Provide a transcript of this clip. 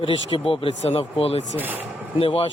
Річки Бобриця навколиці. Не.